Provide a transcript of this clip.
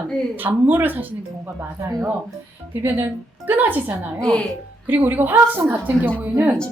단모를 사시는 경우가 많아요. 그러면은 끊어지잖아요. 네. 그리고 우리가 화학솜 같은 경우에는.